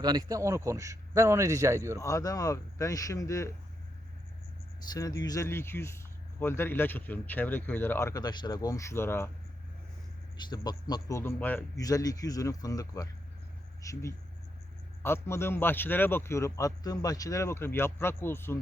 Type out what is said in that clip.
Organik'te onu konuş. Ben onu rica ediyorum. Adem abi, ben şimdi senede 150-200 holder ilaç atıyorum. Çevre köylere, arkadaşlara, komşulara. İşte bakmakta olduğum bayağı 150-200 dönüm fındık var. Şimdi atmadığım bahçelere bakıyorum, attığım bahçelere bakıyorum. Yaprak olsun,